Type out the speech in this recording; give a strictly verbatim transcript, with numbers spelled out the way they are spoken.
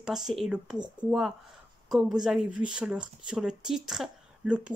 Passé et le pourquoi, comme vous avez vu sur le, sur le titre, le pourquoi.